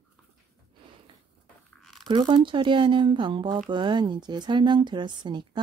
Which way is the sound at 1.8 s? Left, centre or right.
Centre.